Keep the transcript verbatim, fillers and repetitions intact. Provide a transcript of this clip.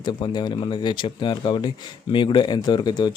పొందామని మనకైతే చెప్తున్నారు. కాబట్టి మీకు కూడా ఎంతవరకు అయితే.